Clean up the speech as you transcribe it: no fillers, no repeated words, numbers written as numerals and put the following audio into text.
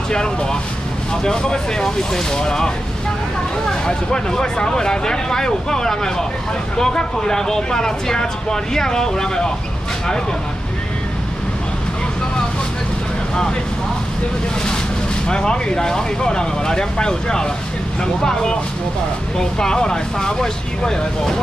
遮拢无啊。后壁阁欲西黄鱼西无啦吼。来一尾、两尾、三尾来250，阁有人爱无？无较贵啦，500啦，食一半二仔五有人爱无？来彼边来。啊，来黄鱼，来黄鱼，阁有人爱无？来250就好了，250，500好来，三尾、四尾来五尾。